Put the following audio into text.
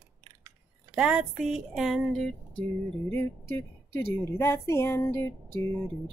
That's the end, do, do, do, do, do, do, do, do. That's the end, do, do, do.